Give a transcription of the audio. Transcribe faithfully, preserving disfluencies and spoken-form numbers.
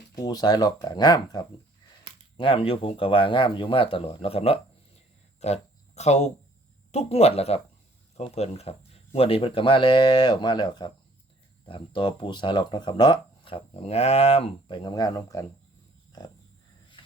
ปูสายหลอกกะงามครับ งามอยู่ผมก็ว่างามอยู่มาตลอดเนาะครับเนาะ ก็เข้า ทุกงวดแหละครับของเพิ่นครับงวดนี้เพิ่นก็มาแล้วมาแล้วครับ ตามตัวปูสายหลอกเนาะครับเนาะครับงามๆไปงามๆน้ำกัน ครับ